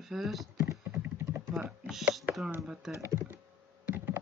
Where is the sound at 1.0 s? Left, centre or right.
Right.